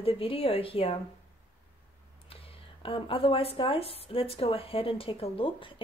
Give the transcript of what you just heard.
The video here. Otherwise, guys, let's go ahead and take a look.